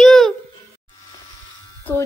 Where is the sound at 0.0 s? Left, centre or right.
Centre.